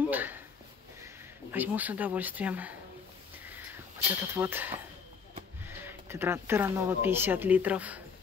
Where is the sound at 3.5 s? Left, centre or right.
Centre.